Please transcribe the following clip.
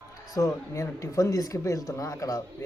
So నేను tiffin తీసుకుపోయి వెళ్తున్నా అక్కడ.